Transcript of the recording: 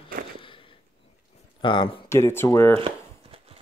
Get it to where